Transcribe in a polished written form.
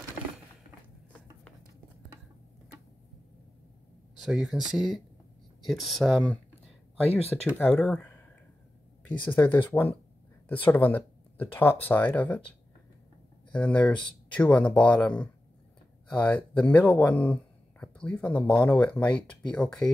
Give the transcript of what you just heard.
So you can see it's, I use the two outer pieces there. There's one that's sort of on the top side of it, and then there's two on the bottom. The middle one, I believe on the mono, it might be okay.